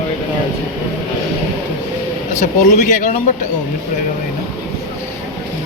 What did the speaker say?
আচ্ছা, পল্লবী কি 11 নম্বরটা? ও, মিরপুর 11 না।